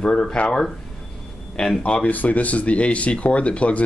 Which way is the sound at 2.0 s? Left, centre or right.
Left.